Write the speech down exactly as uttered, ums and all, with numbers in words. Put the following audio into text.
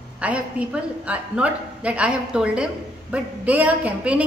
I have people, not that I have told them, but they are campaigning.